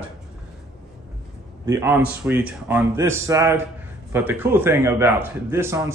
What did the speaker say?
The ensuite on this side. But the cool thing about this